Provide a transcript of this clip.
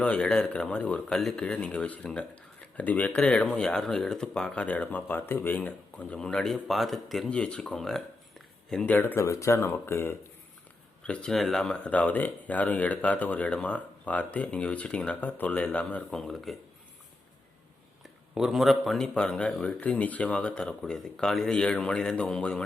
இடம் இருக்கிற மாதிரி ஒரு கல்லு கீழே நீங்கள் வச்சுருங்க. அது வைக்கிற இடமும் யாரும் எடுத்து பார்க்காத இடமா பார்த்து வைங்க. கொஞ்சம் முன்னாடியே பார்த்து தெரிஞ்சு வச்சுக்கோங்க. எந்த இடத்துல வச்சா நமக்கு பிரச்சனை இல்லாமல், அதாவது யாரும் எடுக்காத ஒரு இடமா பார்த்து நீங்கள் வச்சுட்டிங்கனாக்கா தொல்லை இல்லாமல் இருக்கும் உங்களுக்கு. ஒரு முறை பண்ணி பாருங்கள், வெற்றி நிச்சயமாக தரக்கூடியது. காலையில் 7 மணிலேருந்து 9 மணி.